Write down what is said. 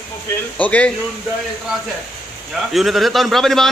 Mobil Oke. Hyundai Trajet ya. Unit Trajet tahun berapa ini Bang?